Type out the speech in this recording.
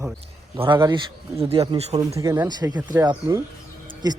হবে। ধরা গাড়ি যদি আপনি শোরুম থেকে নেন, সেই ক্ষেত্রে আপনি কিস্তি।